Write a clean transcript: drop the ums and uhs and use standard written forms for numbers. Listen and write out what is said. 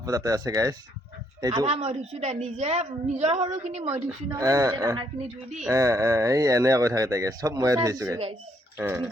তাতে আছে গাইছ এইটো। আধা মই ধুইছো দে, নিজে নিজৰ সৰুখিনি মই ধুইছো নহয়, নিজে ডাঙৰখিনি ধুই দি। এই এনে কৈ থাকে তাই গাইছ, চব ময়ে ধুইছো গাইছ।